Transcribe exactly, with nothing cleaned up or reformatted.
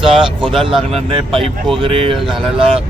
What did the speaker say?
खोदायला लागणार नाही, पाईप वगैरे घालायला.